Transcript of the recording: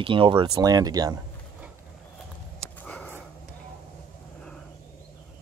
Taking over its land again.